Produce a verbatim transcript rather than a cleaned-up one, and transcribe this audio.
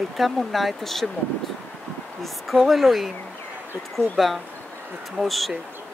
הייתה מונה את השמות. יזכור אלוהים את קובה, את משה.